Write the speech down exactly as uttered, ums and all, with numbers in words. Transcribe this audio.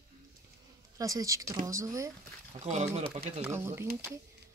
Расцветочки розовые. Какого размера пакета же? Голубенький.